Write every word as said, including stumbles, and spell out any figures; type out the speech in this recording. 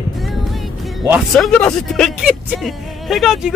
와, 선글라스 더 끼지 해가 지금.